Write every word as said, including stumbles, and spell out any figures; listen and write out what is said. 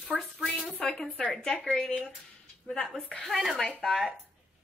for spring so I can start decorating. But that was kind of my thought.